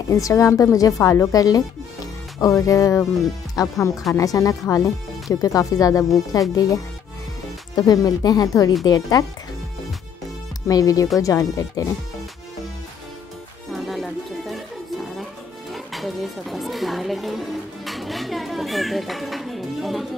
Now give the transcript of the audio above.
Instagram पे मुझे follow कर लें। और अब हम खाना शाना खा लें क्योंकि काफ़ी ज़्यादा भूख लग गई है। तो फिर मिलते हैं थोड़ी देर तक, मेरी वीडियो को ज्वाइन करते रहें। खाना लग चुका है सारा, तो ये सब बस खाने लगे हैं। तो थोड़ी देर तक मिलते हैं।